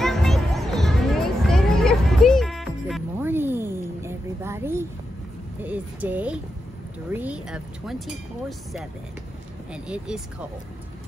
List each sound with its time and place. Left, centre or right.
0.0 s music: centre
5.6 s speech: centre